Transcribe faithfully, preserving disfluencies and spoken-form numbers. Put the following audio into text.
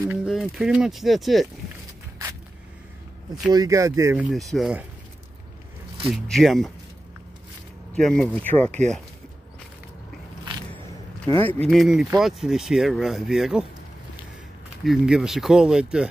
And uh, pretty much that's it. That's all you got there in this, uh, this gem, gem of a truck here. All right, if you need any parts for this here uh, vehicle, you can give us a call at uh,